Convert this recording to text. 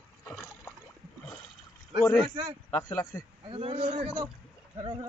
ওরে লাগছে লাগছে।